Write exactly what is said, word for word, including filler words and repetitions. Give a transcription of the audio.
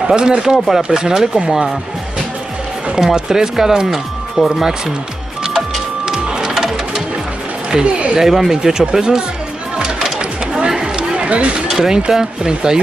Vas a tener como para presionarle como a como a tres cada uno por máximo. Ok, ahí van veintiocho pesos. treinta, treinta y uno.